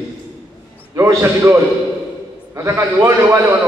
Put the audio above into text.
Nyosha kidole, nataka nione wale.